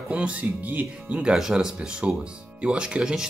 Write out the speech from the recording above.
Conseguir engajar as pessoas? Eu acho que a gente